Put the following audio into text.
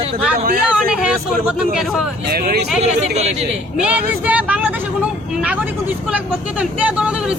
আর দিয়া অনেক হ্যাঁ তোর বদনাম কেন হয়? মেয়ে দিছে বাংলাদেশের কোনো নাগরিক কিন্তু স্কুলে ভর্তি হতেন তে দৌড়াদৌড়ি।